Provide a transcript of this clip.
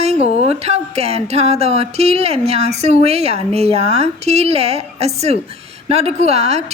ကိုထောက်ကန်ထားသောထီးလက်များစုဝေးရာနေရာထီးလက်အစု။နောက်တစ်ခုက